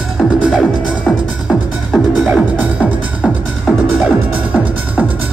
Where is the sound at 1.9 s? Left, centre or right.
Centre.